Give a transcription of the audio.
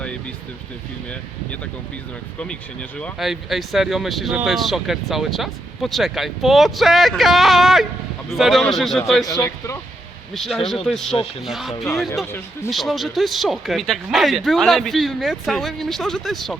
Zajebistym w tym filmie, nie taką pizdą jak w komiksie, nie żyła? Ej, ej, serio myślisz, że to jest Shocker cały czas? Poczekaj, poczekaj! A była Serio myślisz, że to jest szok? Elektro? Myślałeś, że to jest szok? Ja pierdolę. Myślał, że to jest Shocker. Mi tak wmawia, ale Ej, był na filmie całym i myślał, że to jest Shocker.